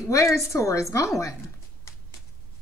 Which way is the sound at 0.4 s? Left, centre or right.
Left.